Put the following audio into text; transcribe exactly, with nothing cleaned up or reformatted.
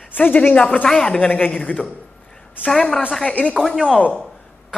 Saya jadi nggak percaya dengan yang kayak gitu-gitu. Saya merasa kayak ini konyol.